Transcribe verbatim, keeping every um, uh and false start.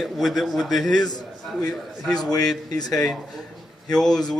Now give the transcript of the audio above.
With the, with the his with his weight, his height, he always.